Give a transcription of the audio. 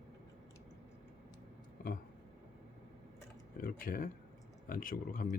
이렇게 안쪽으로 갑니다.